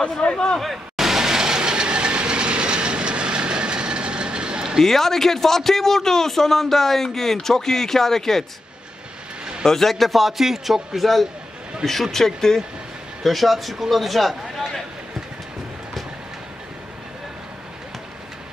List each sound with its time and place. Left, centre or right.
0.0 s speech: left
0.6 s train: centre; by 4.7 s right
4.8 s a man's voice: centre
9.7 s a man's voice: centre